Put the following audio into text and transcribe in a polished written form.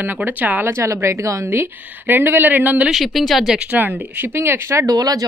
కూడా చాలా చాలా బ్రైట్గా ఉంది. 2200 shipping charge extra అండి. Shipping extra. డోలా.